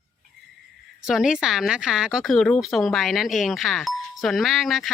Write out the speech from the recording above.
ส่วนที่3นะคะก็คือรูปทรงใบนั่นเองค่ะ ส่วนมากนะคะ